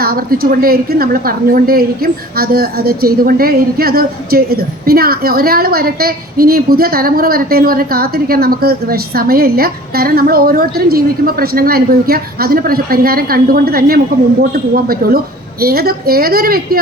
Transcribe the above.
ആവർത്തിച്ചുകൊണ്ടേയിരിക്കും, നമ്മൾ പറഞ്ഞുകൊണ്ടേയിരിക്കും, അത് അത് ചെയ്തുകൊണ്ടേയിരിക്കും. ഇത് പിന്നെ ഒരാൾ വരട്ടെ, ഇനി പുതിയ തലമുറ വരട്ടെ എന്ന് പറഞ്ഞ് കാത്തിരിക്കാൻ നമുക്ക് സമയമില്ല. കാരണം നമ്മൾ ഓരോരുത്തരും ജീവിക്കുമ്പോൾ പ്രശ്നങ്ങൾ അനുഭവിക്കുക, അതിന് പരിഹാരം കണ്ടുകൊണ്ട് തന്നെ നമുക്ക് മുമ്പോട്ട് പോകാൻ പറ്റുള്ളൂ. ഏതൊരു വ്യക്തി.